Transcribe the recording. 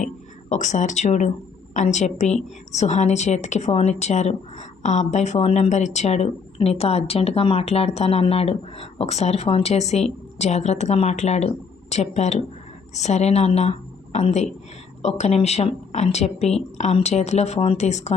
ఒకసారి చూడు అని చెప్పి సుహాని చేతికి ఫోన్ ఇచ్చారు. ఆ అబ్బాయి ఫోన్ నెంబర్ ఇచ్చాడు. నీతో అర్జెంటుగా మాట్లాడతానన్నాడు. ఒకసారి ఫోన్ చేసి జాగ్రత్తగా మాట్లాడు చెప్పారు. సరే నాన్న అంది. ఒక్క నిమిషం అని చెప్పి ఆమె చేతిలో ఫోన్ తీసుకొని.